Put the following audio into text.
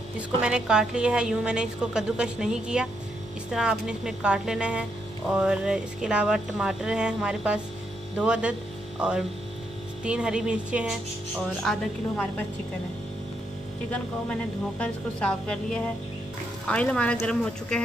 जिसको मैंने काट लिया है। यूँ मैंने इसको कद्दूकश नहीं किया, इस तरह आपने इसमें काट लेना है। और इसके अलावा टमाटर है हमारे पास 2 अदद और 3 हरी मिर्चें हैं और आधा किलो हमारे पास चिकन है। चिकन को मैंने धोकर इसको साफ़ कर लिया है। ऑयल हमारा गर्म हो चुका है।